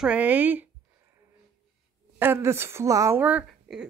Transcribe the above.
Tray and this flower.